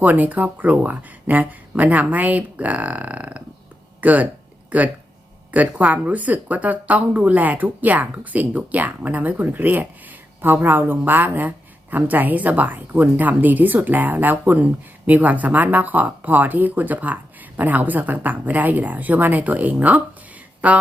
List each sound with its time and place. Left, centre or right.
0.0 s speech: right